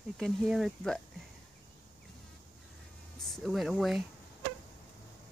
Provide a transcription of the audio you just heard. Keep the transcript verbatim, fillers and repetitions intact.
You can hear it, but it went away.